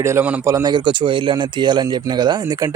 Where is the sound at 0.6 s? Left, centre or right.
Right.